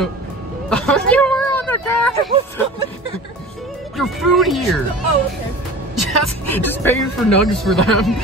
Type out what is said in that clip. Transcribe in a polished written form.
You were on the car. Your food here. Oh, okay. Just paying for nugs for them.